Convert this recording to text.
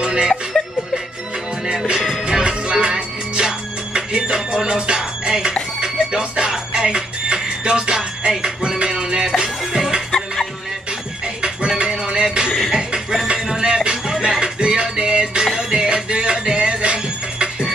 On that beat, you on that beat, you on that beat. Now slide, chop, hit the phone, don't stop, ayy. Don't stop, ayy. Don't stop, ayy. Run a man on that beat, ayy. Run a man on that beat, ayy. Run a man on that beat, ayy. Run a man on that beat. Now do your dance, do your dance, do your dance, ayy.